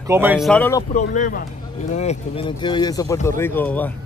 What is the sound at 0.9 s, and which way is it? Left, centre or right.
Speech, left.